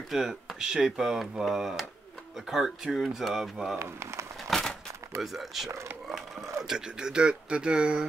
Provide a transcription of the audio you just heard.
The shape of the cartoons of, what is that show?